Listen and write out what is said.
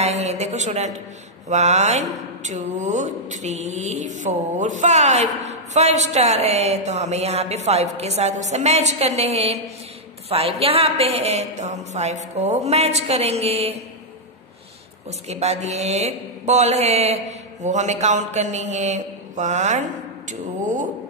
हैं। देखो student, 1 2 3 4 5, 5 star है, तो हमें यहाँ पे 5 के साथ उसे मैच करने हैं। तो 5 यहाँ पे है तो हम 5 को मैच करेंगे। उसके बाद ये बॉल है, वो हमें काउंट करनी है। 1 2।